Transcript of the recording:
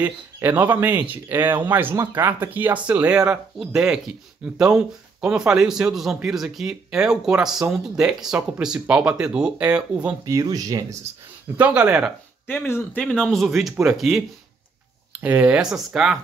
É, novamente, é mais uma carta que acelera o deck. Então, como eu falei, o Senhor dos Vampiros aqui é o coração do deck, só que o principal batedor é o Vampiro Gênesis. Então, galera, terminamos o vídeo por aqui. Essas cartas.